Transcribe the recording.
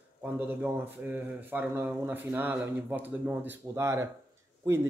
Quando dobbiamo fare una finale, ogni volta dobbiamo disputare. Quindi.